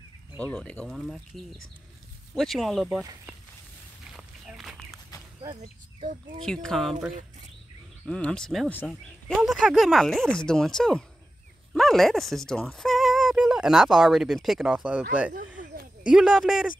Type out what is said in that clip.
Oh, Lord, there go one of my kids. What you want, little boy? Cucumber. I'm smelling something. You all, look how good my lettuce doing, too. My lettuce is doing fabulous. And I've already been picking off of it, but you love lettuce?